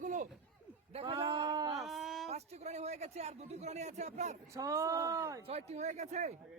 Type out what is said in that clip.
গুলো দেখা যাক। পাঁচটি কোরআনি হয়ে গেছে, আর দুটি কোরআনি আছে আপনার। ছয়। ছয়টি হয়ে গেছে।